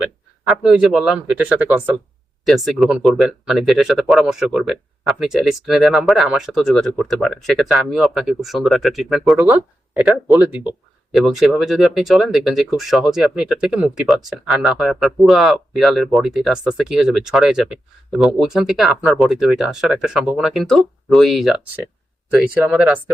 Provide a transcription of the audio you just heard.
আপনি ওই যে বললাম ভেটের সাথে কনসালটেন্সি গ্রহণ করবেন, মানে ভেটের সাথে পরামর্শ করবেন। আপনি চাইলে স্ক্রিনে দেওয়া নাম্বারে আমার সাথেও যোগাযোগ করতে পারেন, সেক্ষেত্রে আমিও আপনাকে খুব সুন্দর একটা ট্রিটমেন্ট প্রোটোকল এটা বলে দিব এবং সেভাবে যদি আপনি চলেন দেখবেন যে খুব সহজে আপনি এটা থেকে মুক্তি পাচ্ছেন। আর না হয় আপনার পুরা বিড়ালের বডিতে এটা আস্তে আস্তে কি হয়ে যাবে, ছড়িয়ে যাবে এবং ওইখান থেকে আপনার বডিতেও এটা আসার একটা সম্ভাবনা কিন্তু রয়েই যাচ্ছে। তো এই ছিল আমাদের আজকের।